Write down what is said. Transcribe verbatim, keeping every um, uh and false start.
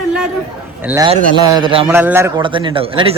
എല്ലാരും നല്ല, നമ്മളെല്ലാരും കൂടെ തന്നെ ഉണ്ടാവും, അല്ലേ ടീച്ചർ?